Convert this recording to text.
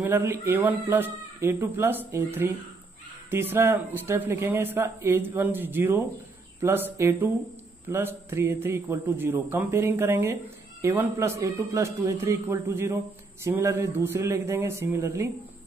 Similarly a1 plus a2 plus a3। तीसरा step लिखेंगे इसका a1 0 plus a2 plus 3a3 equal to 0। Comparing करेंगे a1 plus a2 plus 2a3 equal to 0। Similarly दूसरे लिख देंगे, similarly.